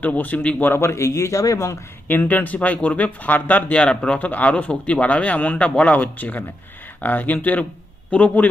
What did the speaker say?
পশ্চিম দিক বরাবর এগিয়ে যাবে এবং ইন্টেন্সিফাই করবে ফার্দার দেয়ার আফটার, অর্থাৎ আরও শক্তি বাড়াবে এমনটা বলা হচ্ছে এখানে। কিন্তু এর পুরোপুরি।